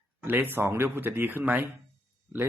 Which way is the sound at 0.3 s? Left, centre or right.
Right.